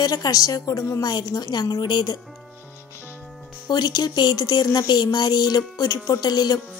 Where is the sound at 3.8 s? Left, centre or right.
Left.